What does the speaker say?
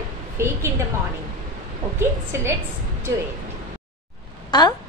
Wake in the morning. Okay, so let's do it. A.